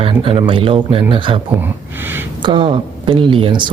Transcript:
การอนามัยโลกนั้นนะครับผม ก็เป็นเหรียญ